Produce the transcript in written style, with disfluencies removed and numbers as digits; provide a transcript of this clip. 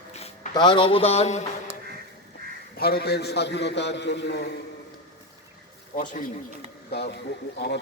তার অবদান ভারতের স্বাধীনতার জন্য অসীম। তা আমার।